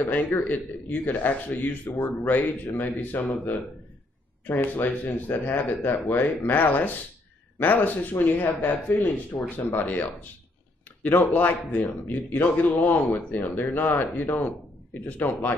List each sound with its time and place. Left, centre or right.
0.0 s speech: left